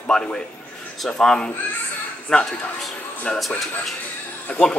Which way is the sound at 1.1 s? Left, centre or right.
Centre.